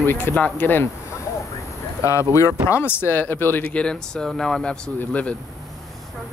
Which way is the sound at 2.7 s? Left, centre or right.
Left.